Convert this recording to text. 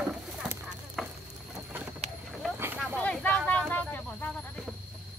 Nào bỏ rau rau rau kìa, bỏ rau ra đã đi.